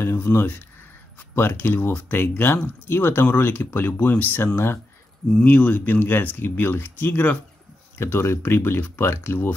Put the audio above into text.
Вновь в парке львов Тайган. И в этом ролике полюбуемся на милых бенгальских белых тигров, которые прибыли в парк львов.